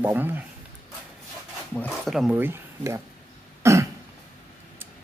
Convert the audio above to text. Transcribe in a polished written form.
Bóng rất là mới, đẹp.